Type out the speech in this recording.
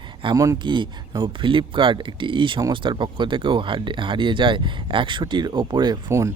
এমনকি ফ্লিপকার্ট একটি সংস্থার পক্ষ থেকেও হারিয়ে যায় 100টির ওপরে ফোন।